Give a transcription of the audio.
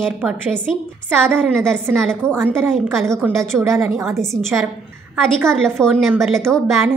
ఏర్పాటు చేసి సాధారణ దర్శనాలకు అంతరాయం కలగకుండా చూడాలని ఆదేశించారు. అధికారుల ఫోన్ నెంబర్లతో బ్యానర్.